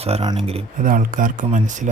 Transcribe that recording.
സാറാണെങ്കിലും അത് ആൾക്കാർക്ക് മനസ്സിലായി.